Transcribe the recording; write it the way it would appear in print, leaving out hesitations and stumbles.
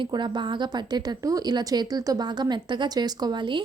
కూడా బాగా పట్టేటట్టు ఇలా చేతులతో బాగా మెత్తగా చేసుకోవాలి.